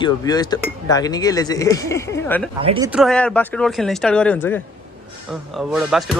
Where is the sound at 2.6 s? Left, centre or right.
Centre.